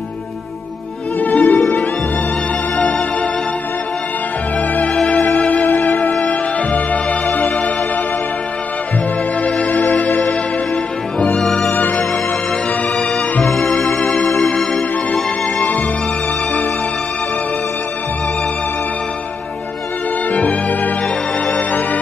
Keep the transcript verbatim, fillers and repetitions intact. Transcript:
(no speech)